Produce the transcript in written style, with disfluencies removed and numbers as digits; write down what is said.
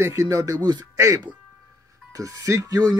Thank you, Lord, that we was able to seek you in